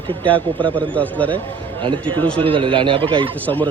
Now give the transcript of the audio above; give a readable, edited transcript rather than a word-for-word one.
त्या कोपऱ्यापर्यंत असणार आहे आणि तिकडून सुरू झालेलं आहे. आणि हा बघा, इथे समोर.